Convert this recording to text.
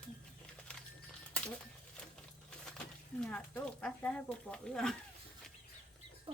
Nhà tôi bắt ra hai bộ bỏ ưa.